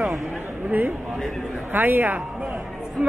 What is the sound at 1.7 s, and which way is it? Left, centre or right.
Speech, right.